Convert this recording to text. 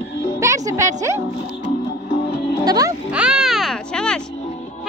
पैर से, पैर से दबाओ। हाँ शाबाश।